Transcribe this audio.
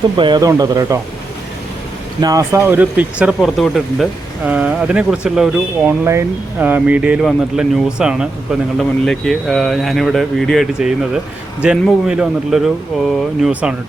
പ്രേതമുണ്ട് അത്ര കേട്ടോ. നാസ ഒരു പിക്ചർ പുറത്തുവിട്ടിട്ടുണ്ട്. അതിനെക്കുറിച്ചുള്ള ഒരു ഓൺലൈൻ മീഡിയയിൽ വന്നിട്ടുള്ള ന്യൂസാണ് ഇപ്പോൾ നിങ്ങളുടെ മുന്നിലേക്ക് ഞാനിവിടെ വീഡിയോ ആയിട്ട് ചെയ്യുന്നത്. ജന്മഭൂമിയിൽ വന്നിട്ടുള്ളൊരു ന്യൂസാണ്.